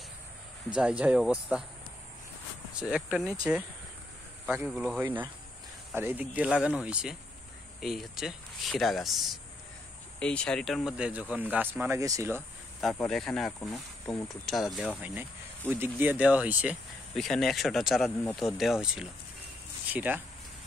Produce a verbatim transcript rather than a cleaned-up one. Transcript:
যাই যাই অবস্থা। একটা নিচে বাকিগুলো হয় না, আর এদিক দিয়ে লাগানো হয়েছে। এই হচ্ছে ক্ষীরা গাছ। এই শাড়িটার মধ্যে যখন গাছ মারা গেছিল তারপর এখানে আর কোনো টমেটোর চারা দেওয়া হয় নাই, ওই দিক দিয়ে দেওয়া হয়েছে। ওইখানে একশোটা চারার মতো দেওয়া হয়েছিল ক্ষীরা।